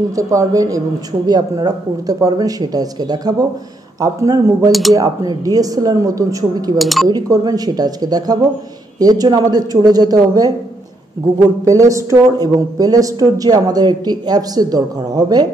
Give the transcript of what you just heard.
তুলতে পারবেন এবং ছবি আপনারা করতে পারবেন সেটা আজকে দেখাবো। আপনার মোবাইল দিয়ে আপনি ডিএসএলআর মতন ছবি কিভাবে তৈরি করবেন সেটা আজকে দেখাবো। এর জন্য আমাদের চলে যেতে হবে Google play store এবং প্লে স্টোর যে আমাদের একটি অ্যাপসের দরকার হবে।